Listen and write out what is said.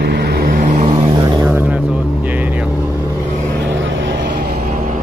گاڑیاں لگنے سو جائی رہیاں۔